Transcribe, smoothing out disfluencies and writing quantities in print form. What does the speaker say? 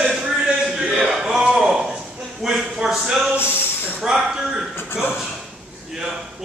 3 days. Yeah. Oh, with Parcells and Proctor and Coach. Yeah.